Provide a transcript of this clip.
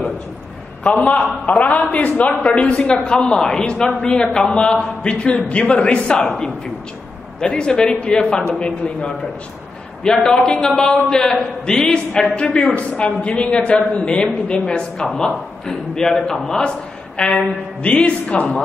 Kamma, Arahant is not producing a kamma. He is not doing a kamma which will give a result in future. That is a very clear fundamental in our tradition. We are talking about these attributes. I am giving a certain name to them as kamma. They are the kammas. And these kamma